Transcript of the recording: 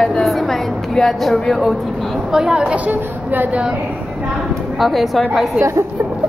We are the real OTP. Oh yeah, actually we are the. Okay, sorry, paiseh.